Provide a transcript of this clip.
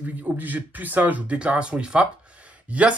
obligé de puçage ou déclaration IFAP. Il y a